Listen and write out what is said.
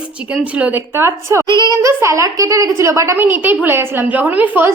Chicken ছিল, দেখতে পাচ্ছ? এদিকে কিন্তু স্যালাড কেটে রেখেছিল, বাট আমি নিতেই ভুলে গেছিলাম। যখন আমি ফার্স্ট।